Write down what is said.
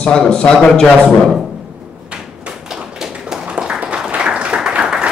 Sagar Jaiswal.